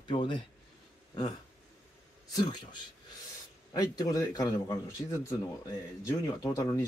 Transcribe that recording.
表ね。うん。すぐ来てほしい。はい。ってことで、彼女も彼女シーズン2の、12話、トータル。